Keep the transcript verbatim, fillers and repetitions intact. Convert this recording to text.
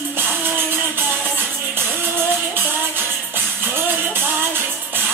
ढोल बाजे, ढोल बाजे।